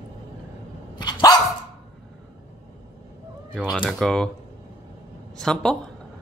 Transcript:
You wanna go sampo?